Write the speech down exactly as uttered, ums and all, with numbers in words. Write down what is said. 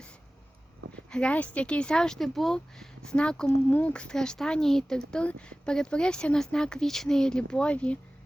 Хрест, який завжди був знаком мук, страждання і тортур, перетворився на знак вічної любові.